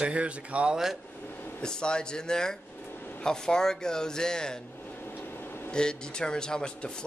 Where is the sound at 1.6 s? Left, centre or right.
Left.